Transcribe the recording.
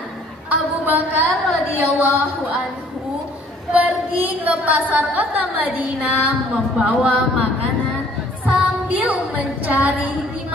Abu Bakar radhiyallahu anhu pergi ke pasar kota Madinah membawa makanan sambil mencari di